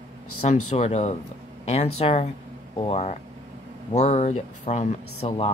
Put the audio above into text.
Some sort of answer or word from Salah.